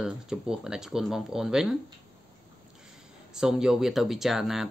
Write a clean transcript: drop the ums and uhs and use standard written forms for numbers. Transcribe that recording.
ចំពោះបដិជនបងប្អូនវិញ សូមយកវាទៅពិចារណា។